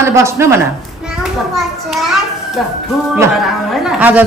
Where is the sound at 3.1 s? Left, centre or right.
Centre.